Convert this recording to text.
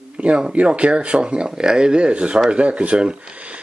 You know, you don't care, so, you know, it is, as far as they're concerned.